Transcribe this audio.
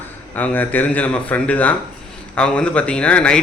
அவங்க தெரிஞ்ச நம்ம ஃப்ரெண்டு தான். அவங்க வந்து பார்த்திங்கன்னா நைட்.